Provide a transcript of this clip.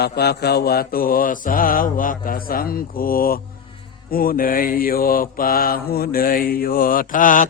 bhagavato sāvakasaṅgho, āhuneyyo pāhuneyyo dakkhiṇeyyo